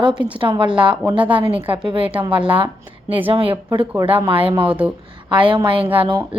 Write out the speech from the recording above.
ఆరోపించటం వల్ల, ఉన్నదానిని కప్పివేయటం వల్ల నిజం ఎప్పుడు కూడా మాయమవదు. అయోమయంగానో.